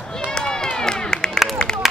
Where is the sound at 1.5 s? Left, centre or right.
Centre.